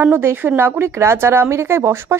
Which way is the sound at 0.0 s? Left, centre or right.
Right.